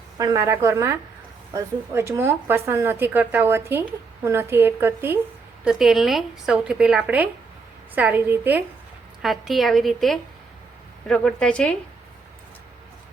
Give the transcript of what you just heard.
પણ મારા ઘરમાં અજમો પસંદ નથી કરતા હોવાથી હું નથી એડ કરતી. તો તેલને સૌથી પહેલાં આપણે સારી રીતે હાથથી આવી રીતે રગડતા જઈ.